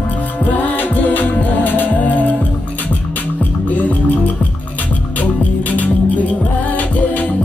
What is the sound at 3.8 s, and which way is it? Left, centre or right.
Music, left.